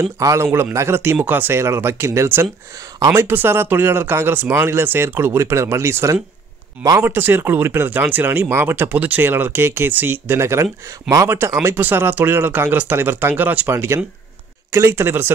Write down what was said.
ஆலங்குளம் நகர திமுக செயலாளர் வக்கீல் நெல்சன், அமைப்பு சாரா தொழிலாளர் காங்கிரஸ் மாநில செயற்குழு உறுப்பினர் மல்லீஸ்வரன், மாவட்ட செயற்குழு உறுப்பினர் ஜான்சிராணி, மாவட்ட பொதுச் செயலாளர் KKC Dinakaran, மாவட்ட அமைப்பு சாரா தொழிலாளர் காங்கிரஸ் தலைவர் தங்கராஜ் பாண்டியன், கிளை தலைவர்.